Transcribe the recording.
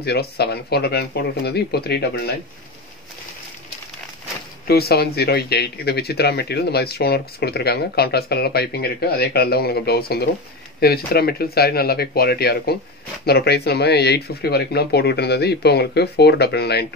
07 499 போட்டுட்டு இருந்தது, இப்போ 399. 2708. இது விசித்ரா மெட்டீரியல். இந்த மாதிரி ஸ்டோன் ஒர்க்ஸ் கொடுத்துருக்காங்க. கான்ட்ராஸ்ட் கலரில் பைப்பிங் இருக்குது. அதே கலரில் உங்களுக்கு ப்ளவுஸ் வந்துடும். இது விசித்ரா மெட்டீரியல். சாரி நல்லாவே குவாலிட்டியாக இருக்கும். இதோட ப்ரைஸ் நம்ம 850 வரைக்கும்லாம் போட்டுக்கிட்டு இருந்தது, இப்போ உங்களுக்கு 499.